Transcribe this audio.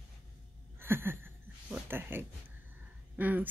What the heck?